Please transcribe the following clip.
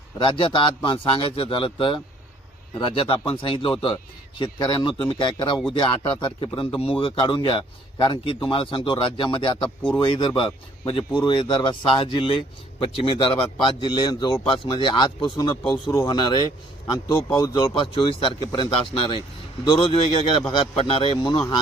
राज्यात आज सांगायचं झालं तर राज्यात आपण सांगितलं होतं शेतकऱ्यांना तुम्ही काय करा, उद्या 18 तारखेपर्यंत मूग काढून घ्या. कारण की तुम्हाला सांगतो राज्यामध्ये आता पूर्व विदर्भ म्हणजे पूर्व विदर्भात 6 जिल्हे, पश्चिम विदर्भात 5 जिल्हे, जवळपास म्हणजे आजपासूनच पाऊस सुरू होणार आहे आणि तो पाऊस जवळपास 24 तारखेपर्यंत असणार आहे. दररोज वेगवेगळ्या भागात पडणार आहे. म्हणून हा.